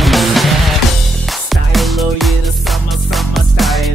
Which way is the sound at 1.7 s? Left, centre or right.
Centre.